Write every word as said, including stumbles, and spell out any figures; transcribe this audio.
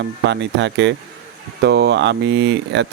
পানি থাকে। তো আমি এত।